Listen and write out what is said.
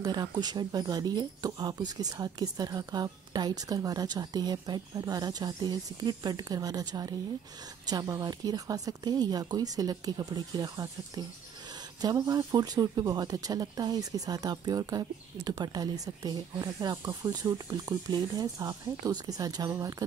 अगर आपको शर्ट बनवानी है तो आप उसके साथ किस तरह का टाइट्स करवाना चाहते हैं, पैंट बनवाना चाहते हैं, सिगरेट पैंट करवाना चाह रहे हैं, जामावार की रखवा सकते हैं या कोई सिल्क के कपड़े की रखवा सकते हैं। जामावार फुल सूट पे बहुत अच्छा लगता है। इसके साथ आप प्योर का दुपट्टा ले सकते हैं और अगर आपका फुल सूट बिल्कुल प्लेन है, साफ़ है, तो उसके साथ जामावार का।